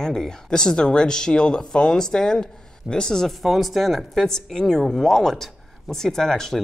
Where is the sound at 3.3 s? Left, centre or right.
Centre.